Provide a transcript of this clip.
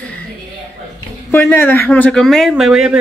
Pues nada, vamos a comer. Me voy a